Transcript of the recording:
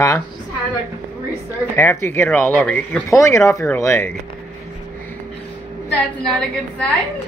Huh? Just had like 3 servings. After you get it all over, you're pulling it off your leg. That's not a good sign.